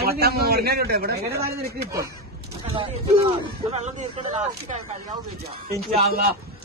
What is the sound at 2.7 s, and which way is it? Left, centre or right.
Speech, centre.